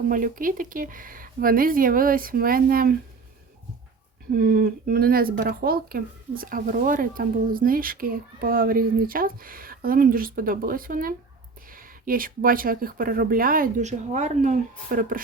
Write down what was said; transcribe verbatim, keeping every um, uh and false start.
Малюки такі, вони з'явились в мене мене з барахолки, з Аврори, там були знижки, я купувала в різний час, але мені дуже сподобались вони. Я ще побачила, як їх переробляють, дуже гарно. Перепрошую.